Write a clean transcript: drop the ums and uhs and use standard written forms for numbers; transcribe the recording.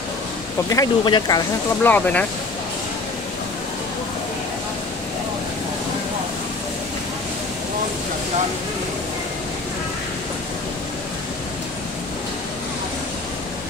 ผมจะให้ดูบรรยากาศรอบๆเลยนะ